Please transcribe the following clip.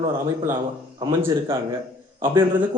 ஒரு அமைப்பில் அமைஞ்சிருக்காங்க அப்படின்றதுக்கு.